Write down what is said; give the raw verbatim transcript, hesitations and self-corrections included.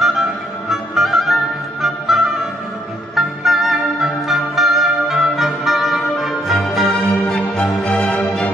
(no speech)